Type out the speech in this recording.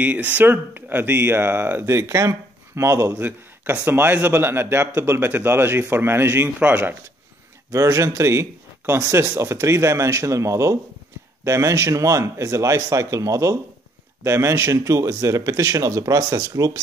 The third, the CAMP model, the customizable and adaptable methodology for managing project. Version 3 consists of a three-dimensional model. Dimension 1 is a life cycle model. Dimension 2 is the repetition of the process group.